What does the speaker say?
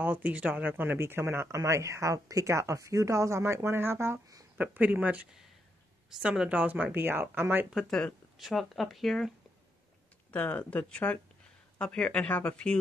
All these dolls are going to be coming out. I might have pick out a few dolls I might want to have out, but pretty much some of the dolls might be out. I might put the truck up here, the truck up here, and have a few.